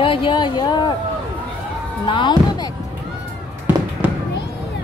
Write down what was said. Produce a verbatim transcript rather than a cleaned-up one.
Here, here, here. Now no back.